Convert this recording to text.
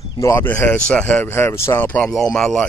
No, I've been having sound problems all my life.